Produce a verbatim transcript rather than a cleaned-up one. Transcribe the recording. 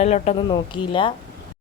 ലോട്ടൊന്നും നോക്കിയില്ല.